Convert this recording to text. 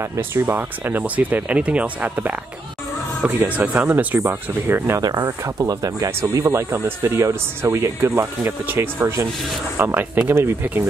That mystery box, and then we'll see if they have anything else at the back. Okay guys, so I found the mystery box over here. Now there are a couple of them, guys, so leave a like on this video just so we get good luck and get the chase version. I think I'm going to be picking